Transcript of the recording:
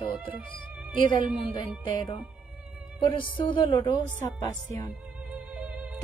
Nosotros y del mundo entero. Por su dolorosa pasión.